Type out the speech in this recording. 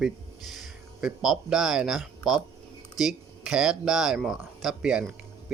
ไปป๊อปได้นะ pop jig cast ได้หมดถ้าเปลี่ยน